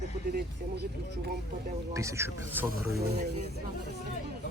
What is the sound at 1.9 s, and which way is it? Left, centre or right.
Speech, centre.